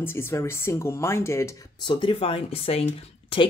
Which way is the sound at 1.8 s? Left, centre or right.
Left.